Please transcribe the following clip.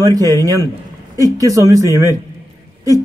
Markeringen. Ikke som muslimer.